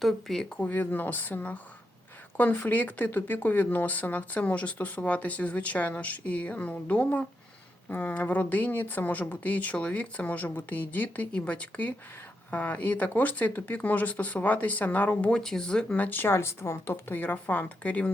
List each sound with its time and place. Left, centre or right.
0.0 s speech: centre
0.5 s speech: left
16.0 s speech: left